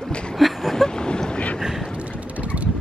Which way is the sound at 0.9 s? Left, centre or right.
Left.